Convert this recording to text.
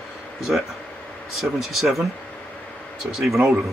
Is that 77? So it's even older than